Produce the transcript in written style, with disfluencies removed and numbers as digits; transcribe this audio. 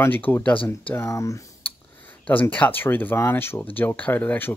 Bungee cord doesn't cut through the varnish or the gel coat of the actual